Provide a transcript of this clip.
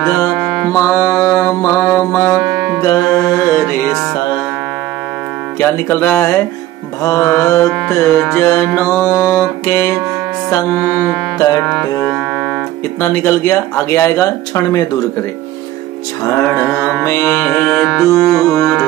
ग मा मा मा ग रे सा। क्या निकल रहा है? भक्त जनों के संकट, इतना निकल गया। आगे आएगा क्षण में दूर करे, क्षण में दूर।